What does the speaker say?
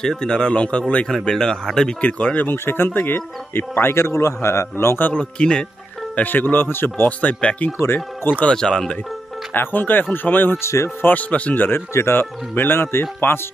তিনারা লঙ্কাগুলো এখানে বেলডাঙ্গা হাটে বিক্রি করেন এবং সেখান থেকে এই পাইকারগুলো লঙ্কাগুলো কিনে সেগুলো হচ্ছে বস্তায় প্যাকিং করে কলকাতা চালান দেয়। এখন সময় হচ্ছে ফার্স্ট প্যাসেঞ্জারের, যেটা বেলডাঙ্গাতে 5।